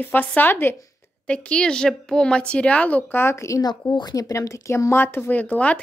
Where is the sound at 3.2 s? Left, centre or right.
Left.